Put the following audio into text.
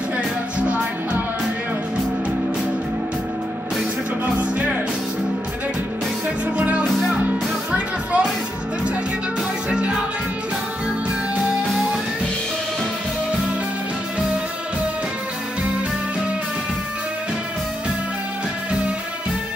Okay, that's fine. How are you? They took him upstairs, and they sent someone else down. Now Frank Phonies, they're taking the place, and now they come for me.